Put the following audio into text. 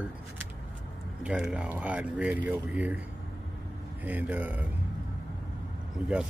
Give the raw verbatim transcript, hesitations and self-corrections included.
Got it all hot and ready over here. And uh, we got